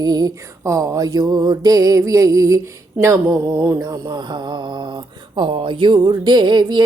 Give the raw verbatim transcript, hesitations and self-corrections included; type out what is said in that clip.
ஆயுர்தேவ்யை நமோ நமஹ. ஆயுர்தேவ்யை.